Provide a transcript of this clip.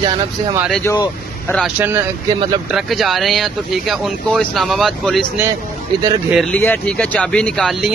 जानिब से हमारे जो राशन के मतलब ट्रक जा रहे हैं तो ठीक है, उनको इस्लामाबाद पुलिस ने इधर घेर लिया है, ठीक है, चाबी निकाल ली।